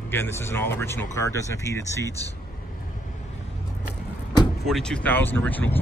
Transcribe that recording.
Again, this is an all original car, does have heated seats. 42,000 original.